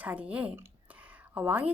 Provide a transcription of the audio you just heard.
자리에 왕이.